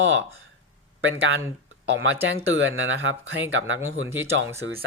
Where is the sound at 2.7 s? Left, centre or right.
Right.